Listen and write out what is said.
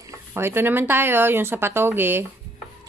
O, ito naman tayo, yung sa patoge.